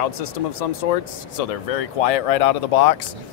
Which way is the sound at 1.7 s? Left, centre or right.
Left.